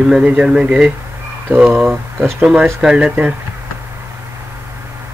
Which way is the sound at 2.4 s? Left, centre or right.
Centre.